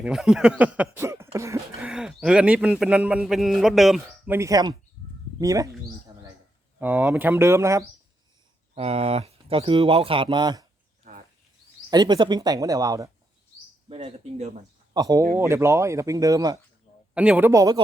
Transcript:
คืออันนี้มันเป็นรถเดิมไม่มีแคม มีไหม ไม่มีทำอะไรเลย อ๋อเป็นแคมเดิมนะครับ ก็คือวาล์วขาดมา ขาด อันนี้เป็นสปริงแต่งวะเนี่ยวาล์วเนี่ย ไม่ได้สปริงเดิมมัน โอ้โหเรียบร้อยสปริงเดิมอ่ะ อันนี้ผมจะบอกไว้ก่อน